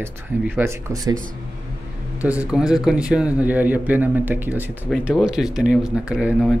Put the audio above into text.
Esto en bifásico 6. Entonces con esas condiciones nos llegaría plenamente aquí 220 voltios y tendríamos una carga de 90.